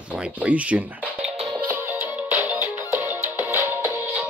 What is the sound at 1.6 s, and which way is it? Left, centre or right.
Music, right.